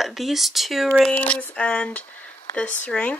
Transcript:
These two rings and this ring.